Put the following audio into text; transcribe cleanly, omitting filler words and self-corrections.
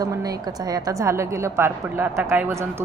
म्हणणं एकच आहे, आता झालं गेलं, पार पडलं, आता काय वजन.